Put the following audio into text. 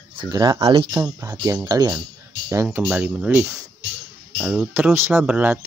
Segera alihkan perhatian kalian dan kembali menulis. Lalu teruslah berlatih.